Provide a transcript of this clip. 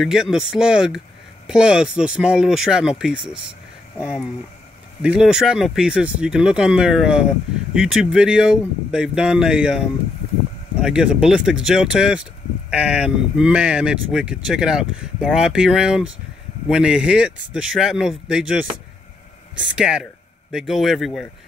You're getting the slug plus those small little shrapnel pieces. These little shrapnel pieces, you can look on their YouTube video. They've done a, I guess, a ballistics gel test, and man, it's wicked. Check it out. The RIP rounds, when it hits the shrapnel, they just scatter. They go everywhere.